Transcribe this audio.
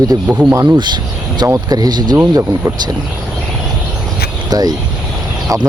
বহু মানুষ চমৎকার হেসে জীবনযাপন করছেন। তাই আপনার।